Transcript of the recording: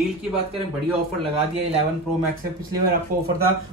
Deal की बात करें, बढ़िया ऑफर लगा दिया 11 प्रो मैक्स है। पिछली बार आपको ऑफर था।